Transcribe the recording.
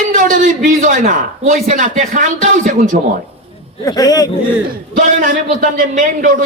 রোডের ব্রিজ হয় না, হইছে না, তে খামটা হইছে কোন সময়? ধরেন আমি বুঝতাম যে মেইন রোড।